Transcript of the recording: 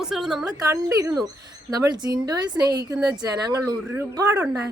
നമ്മൾ കണ്ടിരുന്നു. നമ്മൾ ജിന്റോയെ സ്നേഹിക്കുന്ന ജനങ്ങൾ ഒരുപാടുണ്ടായിരുന്നു.